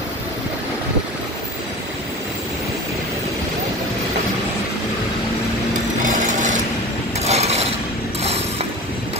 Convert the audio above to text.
(no speech)